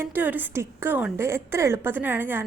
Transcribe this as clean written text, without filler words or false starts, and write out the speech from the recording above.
എന്നിട്ട് ഒരു സ്റ്റിക്ക് കൊണ്ട് എത്ര എളുപ്പത്തിനാണ് ഞാൻ.